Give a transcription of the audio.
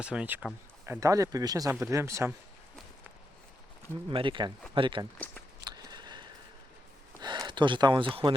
Красунечка. Далі побіжимо з вами подивимося Мерікен. Мерікен. Тоже там он захований.